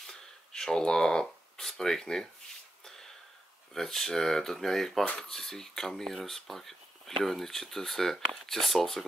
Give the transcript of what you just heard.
Inshallah s'prekni. Veç do të m'ja jek pak që si kamerës pak plëni që të se që sosë.